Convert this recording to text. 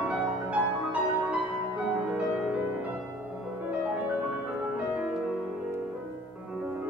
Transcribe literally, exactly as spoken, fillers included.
(no speech)